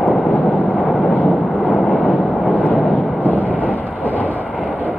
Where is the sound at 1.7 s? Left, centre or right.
Left.